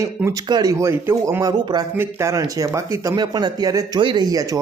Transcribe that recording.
ઊંચકાળી હોય તેવું અમારું પ્રાથમિક તારણ છે. બાકી તમે પણ અત્યારે જોઈ રહ્યા છો.